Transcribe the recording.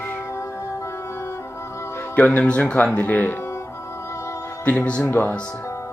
Gönlümüzün kandili, dilimizin duası.